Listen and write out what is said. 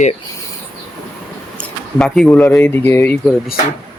বাকিগুলোর এইদিকে ই করে দিছি।